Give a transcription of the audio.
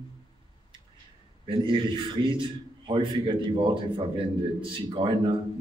Wenn Erich Fried häufiger die Worte verwendet, Zigeuner,